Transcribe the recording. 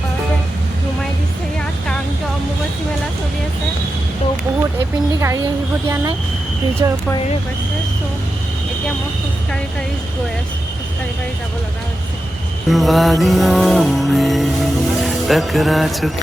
নুমাই দিছে ইয়াত, কাৰণ কিয় অম্বুবাচী মেলা চলি আছে। তো বহুত এইপিনেদি গাড়ী আহিব দিয়া নাই, ব্ৰিজৰ ওপৰেৰে গৈছে। চ' এতিয়া মই খোজকাঢ়ি কাঢ়ি গৈ আছোঁ, খোজকাঢ়ি কাঢ়ি যাব লগা হৈছে। वादियों में टकरा चुके।